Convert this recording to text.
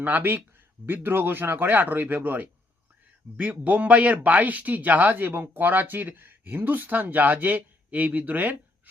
নাবিক বিদ্রোহ ঘোষণা করে 18ই ফেব্রুয়ারি। বোম্বাইয়ের 22টি জাহাজ এবং করাচির হিন্দুস্থান জাহাজে এই বিদ্রোহের